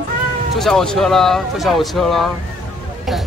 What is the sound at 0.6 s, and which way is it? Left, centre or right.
Speech, centre.